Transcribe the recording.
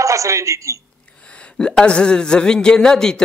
Qesrê dîtî? Ez zivingê nedîtim.